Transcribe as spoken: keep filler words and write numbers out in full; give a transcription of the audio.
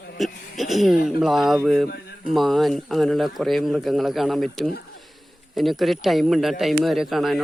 മ്ലാവ്, മാൻ, അങ്ങനെയുള്ള കുറേ മൃഗങ്ങളെ കാണാൻ പറ്റും. അതിനൊക്കെ ഒരു ടൈമുണ്ട്. ആ ടൈം വരെ കാണാൻ.